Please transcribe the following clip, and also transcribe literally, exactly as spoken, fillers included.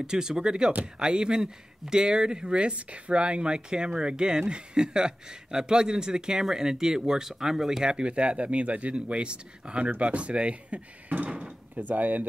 Two, so we're good to go. I even dared risk frying my camera again. And I plugged it into the camera, and indeed it works, so I'm really happy with that. That means I didn't waste a hundred bucks today because I ended